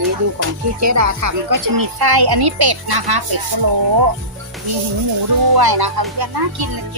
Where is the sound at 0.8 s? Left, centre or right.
Right.